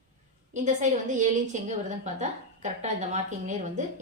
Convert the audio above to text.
இந்த சைடு வந்து 7 இன்ச் எங்கே வருதுன்னு பார்த்தா கரெக்டாக இந்த மார்க்கிங் நேர் வந்து.